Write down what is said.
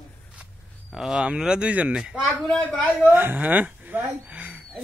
ও, আপনারা দুইজন নে? হ্যাঁ।